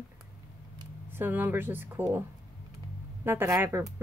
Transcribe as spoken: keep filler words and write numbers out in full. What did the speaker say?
So the numbers is cool. Not that I ever